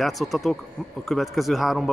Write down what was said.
Játszottatok, a következő háromban.